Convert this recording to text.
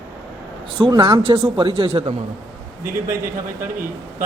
શું નામ છે, શું પરિચય છે તમારો? દિલીપભાઈ જેઠાભાઈ તડવી.